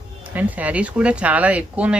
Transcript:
And saris కూడా చాలా ఎక్కువ ఉన్నాయి.